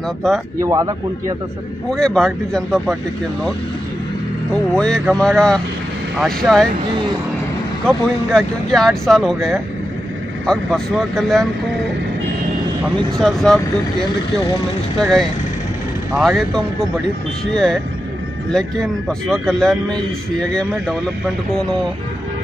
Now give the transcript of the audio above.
था। ये वादा कौन किया था सर? पूरे भारतीय जनता पार्टी के लोग। तो वो एक हमारा आशा है कि कब होएगा, क्योंकि 8 साल हो गए। और बसवा कल्याण को अमित शाह साहब जो केंद्र के होम मिनिस्टर हैं, आगे तो हमको बड़ी खुशी है, लेकिन बसवा कल्याण में इस एरिया में डेवलपमेंट को उन्होंने।